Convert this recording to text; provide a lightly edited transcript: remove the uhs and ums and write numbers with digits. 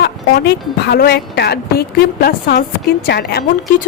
অনেক ভালো একটা day cream plus sunscreen চান, এমন কিছু।